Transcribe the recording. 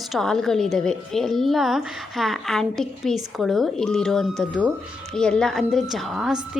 ಸ್ಟಾಲ್ಗಳಿದ್ದಾವೆ. ಎಲ್ಲ ಆ್ಯಂಟಿಕ್ ಪೀಸ್ಗಳು ಇಲ್ಲಿರುವಂಥದ್ದು ಎಲ್ಲ. ಅಂದರೆ ಜಾಸ್ತಿ.